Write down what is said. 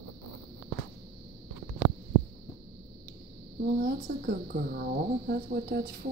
Well, that's a good girl. That's what that's for.